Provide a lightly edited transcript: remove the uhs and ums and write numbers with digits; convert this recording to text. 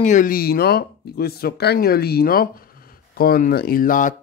Cagnolino, di questo cagnolino con il latte.